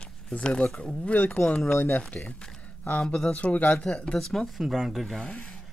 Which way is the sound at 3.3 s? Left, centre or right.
Left.